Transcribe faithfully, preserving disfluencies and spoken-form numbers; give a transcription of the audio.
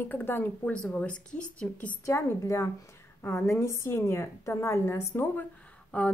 Никогда не пользовалась кисти, кистями для нанесения тональной основы.